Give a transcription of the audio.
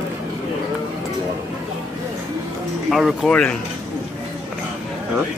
I'm recording. Huh?